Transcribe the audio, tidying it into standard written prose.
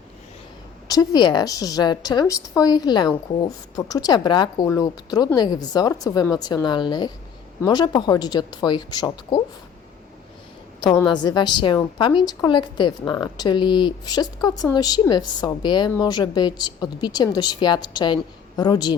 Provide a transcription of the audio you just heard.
Czy wiesz, że część Twoich lęków, poczucia braku lub trudnych wzorców emocjonalnych może pochodzić od Twoich przodków? To nazywa się pamięć kolektywna, czyli wszystko, co nosimy w sobie, może być odbiciem doświadczeń rodziny.